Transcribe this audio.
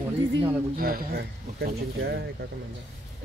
Koj ntsia ntsia koj.